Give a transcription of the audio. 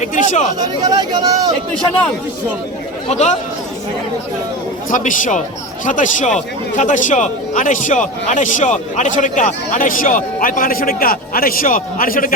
3100, 3100 না কত? 2600, 2700, 2700, 2800, 2800, 2800 টাকা, 2800, আয় 2800 টাকা, 2800, 2800 টাকা।